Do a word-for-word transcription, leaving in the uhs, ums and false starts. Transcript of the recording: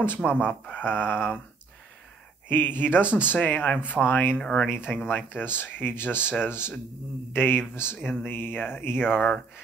Phones Mom up. Uh, he, he doesn't say I'm fine or anything like this. He just says Dave's in the uh, E R.